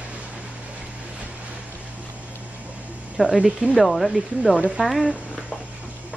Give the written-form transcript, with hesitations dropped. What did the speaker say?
Trời ơi, đi kiếm đồ đó, đi kiếm đồ để phá.